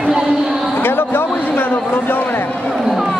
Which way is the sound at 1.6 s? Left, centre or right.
Left.